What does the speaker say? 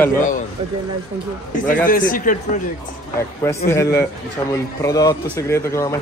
Bello? Okay, nice, thank you. This Ragazzi, is the secret project. Questo è diciamo, il prodotto segreto che non ha mai